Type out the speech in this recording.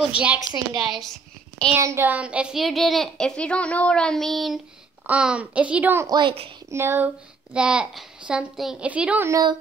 Jackson, guys. And if you don't know what I mean, if you don't like know that something, if you don't know.